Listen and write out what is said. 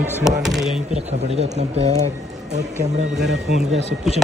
सामान हमें यहीं पे रखना पड़ेगा, अपना बैग और कैमरा वगैरह, फ़ोन वगैरह सब कुछ।